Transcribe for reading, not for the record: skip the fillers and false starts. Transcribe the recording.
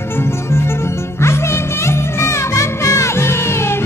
Así mismo.